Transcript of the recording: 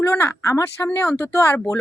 না আমার সামনে অন্তত আর বলো।